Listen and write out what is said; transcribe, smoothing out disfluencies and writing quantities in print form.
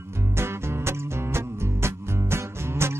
(no speech)